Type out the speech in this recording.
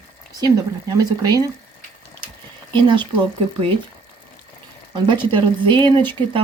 Всім доброго дня, ми з України. І наш плов кипить. Вон, бачите, родзиночки там.